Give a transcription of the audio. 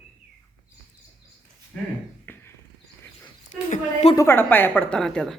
Photo काढा पाया पडताना त्याचा.